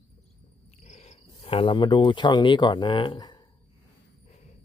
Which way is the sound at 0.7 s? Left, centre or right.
Left.